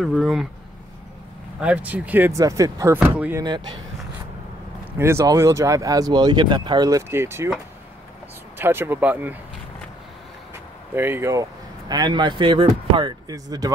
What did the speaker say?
Room. I have two kids that fit perfectly in it. It is all-wheel drive as well. You get that power lift gate too. Touch of a button. There you go. And my favorite part is the device.